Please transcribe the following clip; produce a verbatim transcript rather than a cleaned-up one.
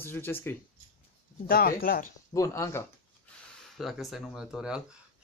Să știu ce scrii. Ok? Da, clar. Bun, Anca. Dacă ăsta e numele tău real.